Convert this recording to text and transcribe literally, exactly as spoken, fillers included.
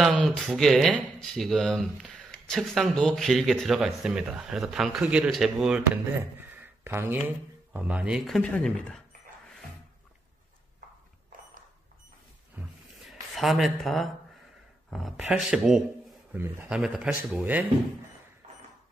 두 개에 지금 책상도 길게 들어가 있습니다. 그래서 방 크기를 재볼 텐데 방이 많이 큰 편입니다. 사 미터 팔십오입니다. 사 미터 팔십오에.